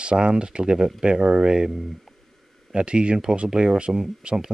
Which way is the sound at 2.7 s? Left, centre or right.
Right.